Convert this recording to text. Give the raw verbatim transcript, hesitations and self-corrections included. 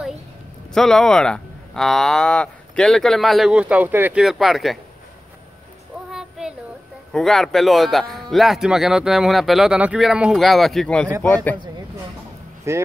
Solo ahora. Ah, ¿qué es lo que más le gusta a usted aquí del parque? Jugar pelota. Jugar pelota. Lástima que no tenemos una pelota, no que hubiéramos jugado aquí con el cipote. Sí.